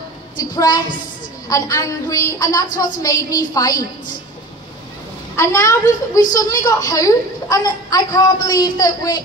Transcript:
depressed and angry, and that's what's made me fight. And now we've suddenly got hope, and I can't believe that we're